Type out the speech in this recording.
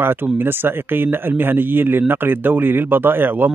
من السائقين المهنيين للنقل الدولي للبضائع.